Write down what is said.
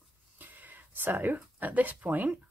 So at this point,